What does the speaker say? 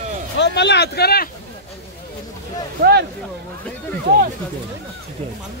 हो, मला हात करा. सर.